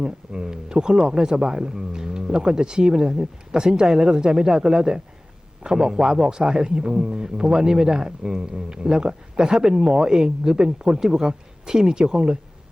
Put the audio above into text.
อืม ถูกเขาหลอกได้สบายเลย อืม แล้วก็จะชี้ไปในทางที่ตัดสินใจอะไรก็ตัดสินใจไม่ได้ก็แล้วแต่เขาบอกขวาบอกซ้ายอะไรอย่างนี้ผมว่านี่ไม่ได้ อืมอืม แล้วก็แต่ถ้าเป็นหมอเองหรือเป็นคนที่บุคคลที่มีเกี่ยวข้องเลย